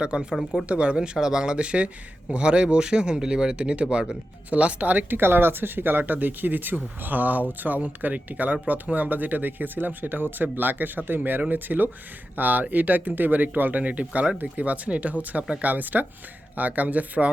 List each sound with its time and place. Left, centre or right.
0.0 s speech: right
0.9 s speech: centre
4.4 s speech: right
5.0 s speech: right